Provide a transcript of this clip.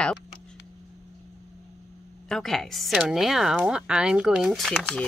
Okay, so now I'm going to